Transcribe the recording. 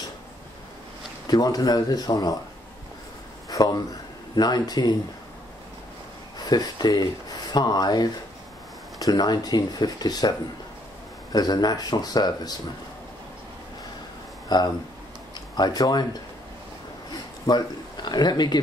Do you want to know this or not? From 1955 to 1957 as a national serviceman. I joined, well, let me give